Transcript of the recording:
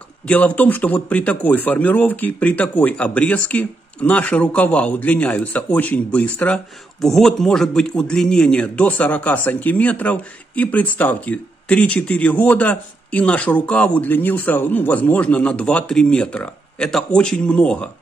Дело в том, что вот при такой формировке, при такой обрезке наши рукава удлиняются очень быстро. В год может быть удлинение до 40 сантиметров. И представьте, 3-4 года и наш рукав удлинился, ну, возможно, на 2-3 метра. Это очень много.